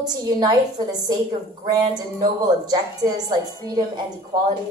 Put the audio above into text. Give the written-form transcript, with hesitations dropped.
To unite for the sake of grand and noble objectives like freedom and equality.